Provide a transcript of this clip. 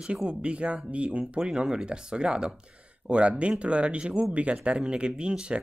Cubica di un polinomio di terzo grado. Ora, dentro la radice cubica il termine che vince è